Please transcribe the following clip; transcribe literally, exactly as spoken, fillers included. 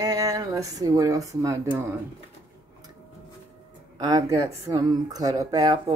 And let's see, what else am I doing? I've got some cut up apple.